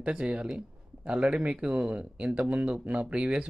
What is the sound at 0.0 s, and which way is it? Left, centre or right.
Speech, right.